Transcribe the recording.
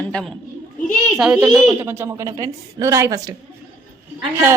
అంటాము. చదువుతుండే కొంచెం కొంచెం. ఓకేనా ఫ్రెండ్స్? నువ్వు రాయి ఫస్ట్.